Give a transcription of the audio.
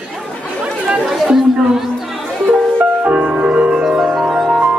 1.